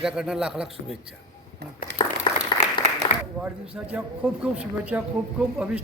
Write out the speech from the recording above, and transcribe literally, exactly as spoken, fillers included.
माझ्याकडनं लाख लाख शुभेच्छा. वाढदिवसाच्या खूप खूप शुभेच्छा, खूप खूप अभिष्ट.